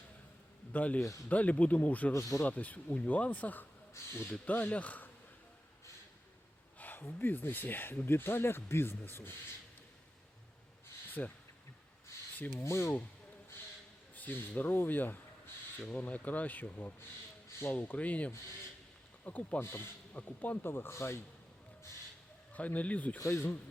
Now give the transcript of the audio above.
Далі будемо вже розбиратись у нюансах, у деталях, в бізнесі, у деталях бізнесу. Все. Всім миру, всім здоров'я, всього найкращого. Слава Україні! Окупантам. Окупантове хай. Хай не лізуть, хай.